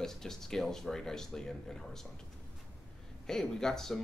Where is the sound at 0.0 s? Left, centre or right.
Centre.